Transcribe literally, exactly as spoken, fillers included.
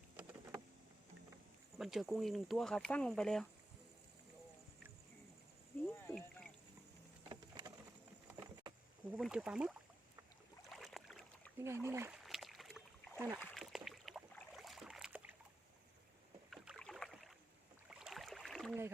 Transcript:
มันเจอกุ้งอีกหนึ่งตัวครับฟังลงไปแล้ว นี่ โอ้โหมันเจอปลาหมึก นี่ไงนี่ไง นั่นน่ะ นั่นไง